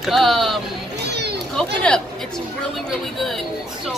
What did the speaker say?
Coconut. It's really, really good. So.